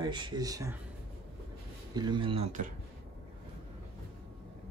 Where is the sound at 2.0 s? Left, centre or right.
Centre.